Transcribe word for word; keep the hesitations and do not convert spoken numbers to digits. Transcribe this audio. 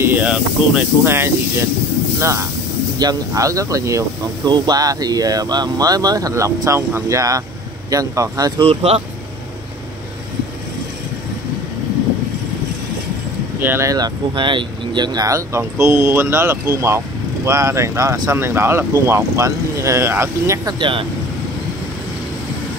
Thì khu này khu hai thì nó dân ở rất là nhiều, còn khu ba thì mới mới thành lập xong, thành ra dân còn hơi thưa thớt. Ra đây là khu hai dân ở, còn khu bên đó là khu một, qua đèn đỏ xanh đèn đỏ là khu một, ảnh ở cứng ngắc hết trơn.